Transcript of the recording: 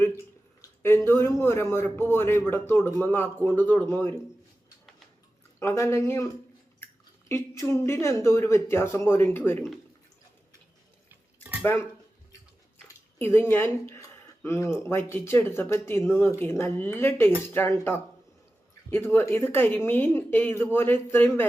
എന്തോ ഒരു മുരമുരപ്പ് പോലെ ഇവിടെ തൊടുമ്പോൾ, നാക്കുകൊണ്ട് തൊടുമ്പോൾ വരും. അതല്ലെങ്കിൽ ഈ ചുണ്ടിന് എന്തോ ഒരു വ്യത്യാസം പോലെ എനിക്ക് വരും. അപ്പം ഇത് ഞാൻ വറ്റിച്ചെടുത്തപ്പോൾ തിന്ന് നോക്കി, നല്ല ടേസ്റ്റാണ് കേട്ടോ. ഇത് കരിമീൻ ഇതുപോലെ ഇത്രയും.